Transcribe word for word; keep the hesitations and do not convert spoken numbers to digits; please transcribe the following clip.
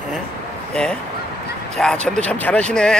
예. 예. 자, 전도 참 잘하시네.